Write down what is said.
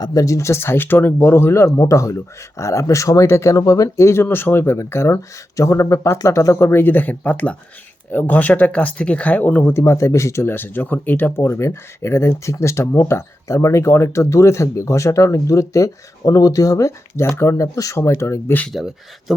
আপনার জিনিসটার সাইজটা অনেক বড় হইলো আর মোটা হইলো। আর আপনার সময়টা কেন পাবেন? এই জন্য সময় পাবেন, কারণ যখন আপনি পাতলাটা করবেন, এই যে দেখেন পাতলা ঘষাটা কাছ থেকে খায়, অনুভূতি মাথায় বেশি চলে আসে। যখন এটা পরবেন, এটা দেখেন থিকনেসটা মোটা, তার মানে কি অনেকটা দূরে থাকবে, ঘষাটা অনেক দূরত্বে অনুভূতি হবে, যার কারণে আপনার সময়টা অনেক বেশি যাবে। তো।